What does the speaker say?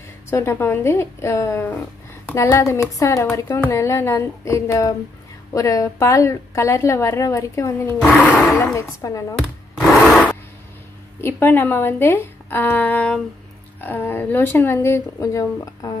So நம்ம வந்து நல்லா அது மிக்ஸ் ஆகிற வரைக்கும், நல்லா இந்த ஒரு பால் கலரில் வர்ற வரைக்கும் வந்து நீங்கள் நல்லா மிக்ஸ் பண்ணணும். இப்போ நம்ம வந்து லோஷன் வந்து கொஞ்சம்.